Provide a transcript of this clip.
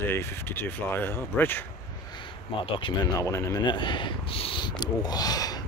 The 52 flyer bridge. Might document that one in a minute. Oh.